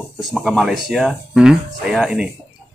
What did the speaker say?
Terus ke Malaysia, saya ini.